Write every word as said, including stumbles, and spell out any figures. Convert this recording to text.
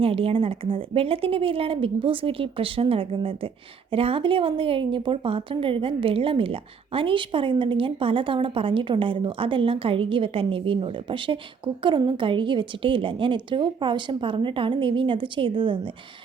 അടിയാണ് നടക്കുന്നത്. വെള്ളത്തിന്റെ പേരിലാണ് ബിഗ് ബോസ് വീട്ടിൽ പ്രശ്നം നടക്കുന്നത്. രാവിലെ വന്നു കഴിഞ്ഞപ്പോൾ പാത്രം കഴുകാൻ വെള്ളമില്ല. അനീഷ് പറയുന്നുണ്ട്, ഞാൻ പലതവണ പറഞ്ഞിട്ടുണ്ടായിരുന്നു അതെല്ലാം കഴുകി വെക്കാൻ നെവീനോട്, പക്ഷേ കുക്കറൊന്നും കഴുകി വെച്ചിട്ടേ ഇല്ല. ഞാൻ എത്രയോ പ്രാവശ്യം പറഞ്ഞിട്ടാണ് നെവീൻ അത് ചെയ്തതെന്ന്.